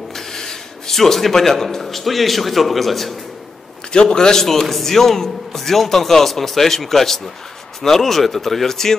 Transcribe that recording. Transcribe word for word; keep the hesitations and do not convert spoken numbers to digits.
Все, с этим понятно. Что я еще хотел показать? Хотел показать, что сделан, сделан таунхаус по-настоящему качественно. Снаружи это травертин.